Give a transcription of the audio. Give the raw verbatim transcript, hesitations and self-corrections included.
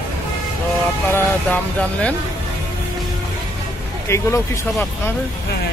তো আপনারা দাম জানলেন। এইগুলো কি সব আপনার? হ্যাঁ।